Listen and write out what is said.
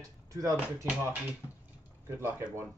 2015 hockey. Good luck, everyone.